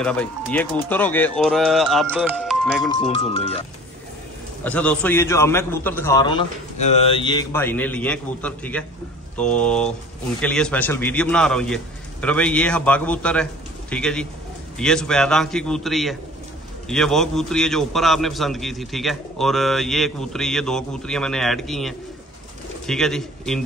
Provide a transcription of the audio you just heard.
मेरा भाई ये कबूतर हो गए। और अब मैं एक मिनट फोन सुन लूँ यार। अच्छा दोस्तों, ये जो अब मैं कबूतर दिखा रहा हूँ ना, ये एक भाई ने लिए हैं कबूतर, ठीक है, तो उनके लिए स्पेशल वीडियो बना रहा हूँ ये। फिर भाई ये हब्बा कबूतर है, ठीक है जी, ये सफ़ेद आँख की कबूतरी है, ये वो कबूतरी है जो ऊपर आपने पसंद की थी, ठीक है, और ये कबूतरी, ये दो कबूतरियाँ मैंने ऐड की हैं, ठीक है जी। इन।